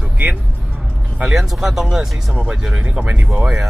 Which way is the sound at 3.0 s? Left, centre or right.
Right.